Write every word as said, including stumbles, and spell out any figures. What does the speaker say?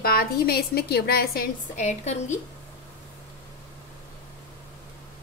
बाद ही मैं इसमें केवड़ा एसेंस ऐड करूँगी।